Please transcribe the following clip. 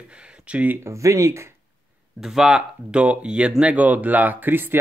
Czyli wynik 2-1 dla Christiana.